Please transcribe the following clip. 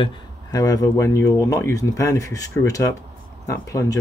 However, when you're not using the pen, if you screw it up, that plunger